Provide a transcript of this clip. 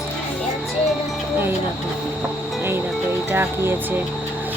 এই দেখো, এই দেখো, এইটা আঁকিয়েছে।